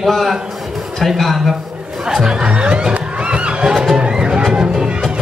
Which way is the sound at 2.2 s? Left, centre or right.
Right.